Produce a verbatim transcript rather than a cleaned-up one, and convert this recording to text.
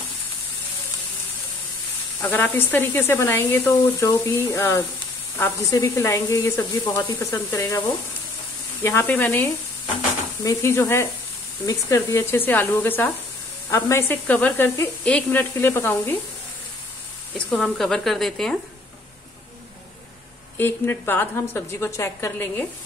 अगर आप इस तरीके से बनाएंगे तो जो भी आप जिसे भी खिलाएंगे ये सब्जी बहुत ही पसंद करेगा वो। यहाँ पे मैंने मेथी जो है मिक्स कर दी अच्छे से आलूओं के साथ। अब मैं इसे कवर करके एक मिनट के लिए पकाऊंगी। इसको हम कवर कर देते हैं। एक मिनट बाद हम सब्जी को चेक कर लेंगे।